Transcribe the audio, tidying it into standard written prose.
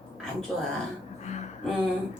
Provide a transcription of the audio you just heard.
안 좋아.